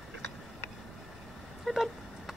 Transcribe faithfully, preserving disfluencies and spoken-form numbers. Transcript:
Hi, bud.